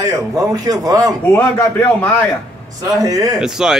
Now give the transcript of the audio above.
Aí, vamos que vamos. Juan Gabriel Maia. Isso aí. É isso aí.